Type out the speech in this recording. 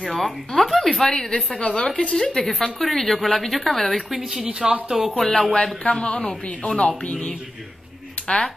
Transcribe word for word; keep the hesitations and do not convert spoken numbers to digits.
Che ho. Ma poi mi fa ridere questa cosa perché c'è gente che fa ancora i video con la videocamera del quindici diciotto o con la webcam o no, o no Pini. Eh?